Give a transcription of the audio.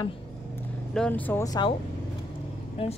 Đơn số 6. Đơn.